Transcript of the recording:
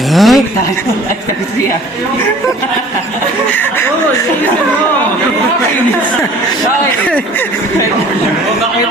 Tayo. Ay, taxi ah. Oo, ayusin mo. Okay.